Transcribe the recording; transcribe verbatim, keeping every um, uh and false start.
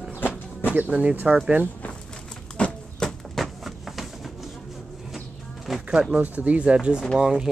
Getting the new tarp in. We've cut most of these edges along here.